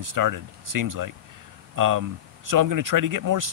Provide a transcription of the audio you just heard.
Started, seems like. So I'm going to try to get more.